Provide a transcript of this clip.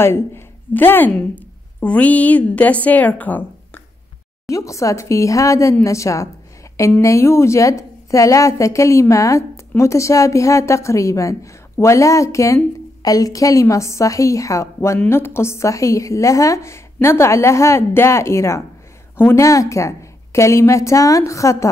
Then read the circle. يقصد في هذا النشاط أن يوجد ثلاث كلمات متشابهة تقريبا، ولكن الكلمة الصحيحة والنطق الصحيح لها نضع لها دائرة. هناك كلمتان خطأ.